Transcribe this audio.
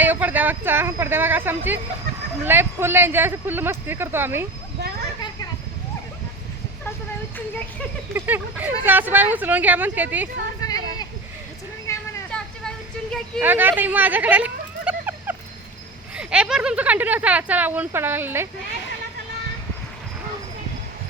पडद्यामागचा, पडद्यामाग असं आमची लाईफ फुल एन्जॉय, फुल मस्ती करतो आम्ही. सासूबाई उचलून घ्या म्हणते ती. अगं, आता ही माझ्याकडे आली. ए, पर तुमचं कंटिन्यू. चला चला, ऊन पडायला लागलंय.